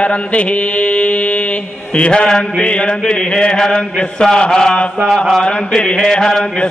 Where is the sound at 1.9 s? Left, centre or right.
Left.